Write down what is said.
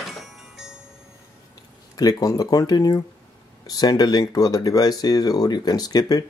Click on the continue. Send a link to other devices, or you can skip it.